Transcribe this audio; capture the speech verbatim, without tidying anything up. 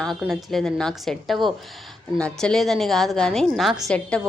నాకు నచ్చలేదని, నాకు సెట్ అవ్వవు, నచ్చలేదని కాదు కానీ నాకు సెట్ అవ్వవు.